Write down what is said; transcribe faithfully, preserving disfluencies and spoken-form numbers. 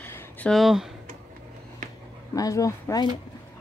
So might as well ride it.